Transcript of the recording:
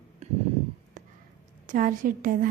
4 शिट्ट्या.